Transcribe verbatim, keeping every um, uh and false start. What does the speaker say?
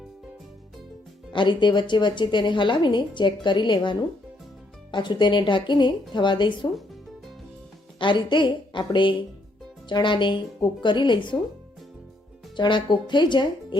આ રીતે વચ્ચે વચ્ચે તેને હલાવીને ચેક કરી લેવાનું. પાછું તેને ઢાંકીને થવા દઈશું. આ રીતે આપણે ચણાને કૂક કરી લઈશું. ચણા કૂક થઈ જાય. એ.